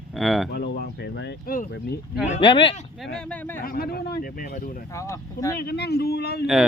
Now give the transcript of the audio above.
เออ ว่าเราวางแผนไว้แบบนี้ เนี่ยนี่ แม่แม่แม่แม่ มาดูหน่อย เรียกแม่มาดูหน่อย เอา คุณแม่ก็นั่งดูเราอยู่ เออ